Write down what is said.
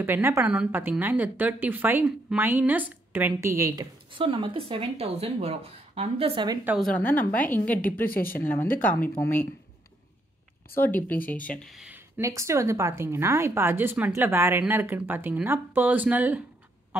இப்போ என்ன பண்ணணும்னு பார்த்தீங்கன்னா இந்த 35 minus 28, so நமக்கு 7,000 வரும். அந்த 7,000 தான் நம்ம இங்கே டிப்ரிசியேஷனில் வந்து காமிப்போமே. So depreciation. Next வந்து பார்த்தீங்கன்னா இப்போ அட்ஜஸ்ட்மெண்ட்டில் வேறு என்ன இருக்குதுன்னு பார்த்தீங்கன்னா பர்சனல்.